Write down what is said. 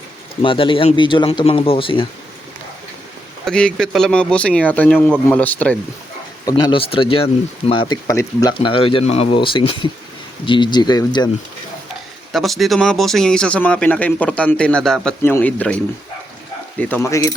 Madali ang video lang to, mga bossing, ah. Paghihigpit pala, mga bossing, ingatan yung wag ma-lost thread. Pag na-lost thread yan, matik palit block na kayo dyan, mga bossing. GG kayo dyan. Tapos dito, mga bossing, yung isa sa mga pinaka-importante na dapat nyong i-drain. Dito makikita